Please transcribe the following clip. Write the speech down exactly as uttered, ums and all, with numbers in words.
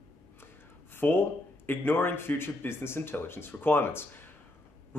Four, ignoring future business intelligence requirements.